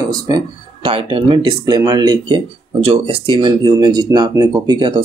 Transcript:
उसमें टाइटल में डिस्क्लेमर लिख के जो HTML view में जितना आपने कॉपी किया था।